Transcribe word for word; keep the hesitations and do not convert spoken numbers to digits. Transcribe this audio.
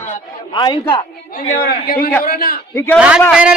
ఆ, ఇంకా ఇంకా ఇంకెవరన్నా?